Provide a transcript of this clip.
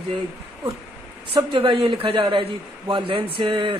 और सब जगह ये लिखा जा रहा है जी वालिदैन से।